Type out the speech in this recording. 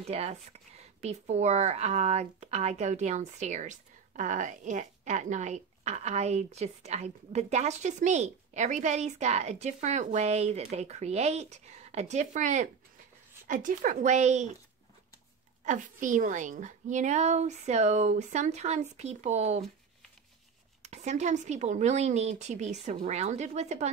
Desk before I go downstairs at night. But that's just me. Everybody's got a different way that they create, a different way of feeling, you know? So sometimes people really need to be surrounded with a bunch